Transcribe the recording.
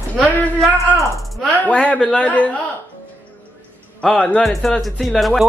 London, shut up. What happened, London? Oh, London, tell us the tea, London.